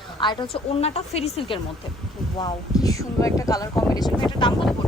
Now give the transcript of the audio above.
আর এটা হচ্ছে ওড়নাটা ফেরি সিল্কের মধ্যে। ওয়াও, কি সুন্দর একটা কালার কম্বিনেশন। এটার দাম কত পড়ছে?